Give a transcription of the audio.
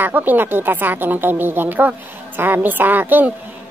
Ako, pinakita sa akin ng kaibigan ko. Sabi sa akin,